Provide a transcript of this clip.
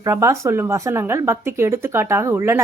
பிரபாஸ் சொல்லும் வசனங்கள் பக்திக்கு எடுத்துக்காட்டாக உள்ளன.